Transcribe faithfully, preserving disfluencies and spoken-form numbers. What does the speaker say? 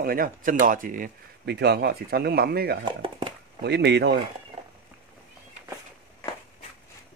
Mọi người nhá. Chân giò chỉ bình thường họ chỉ cho nước mắm với cả một ít mì thôi.